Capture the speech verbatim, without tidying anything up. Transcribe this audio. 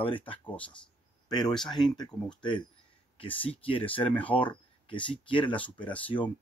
Saber estas cosas. Pero esa gente como usted, que sí quiere ser mejor, que sí quiere la superación,